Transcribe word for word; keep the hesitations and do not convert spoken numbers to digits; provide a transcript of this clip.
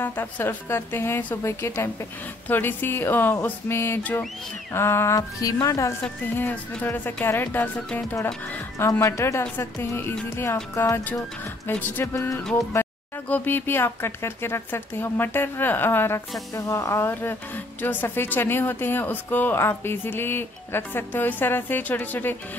आप सर्व करते हैं सुबह के टाइम पे। थोड़ी सी उसमें जो आप कीमा डाल सकते हैं, उसमें थोड़ा सा कैरेट डाल सकते हैं, थोड़ा मटर डाल सकते हैं। इजीली आपका जो वेजिटेबल वो गोभी भी आप कट करके रख सकते हो, मटर रख सकते हो और जो सफ़ेद चने होते हैं उसको आप इजीली रख सकते हो। इस तरह से छोटे छोटे।